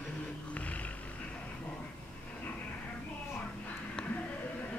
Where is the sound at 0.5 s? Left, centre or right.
Left.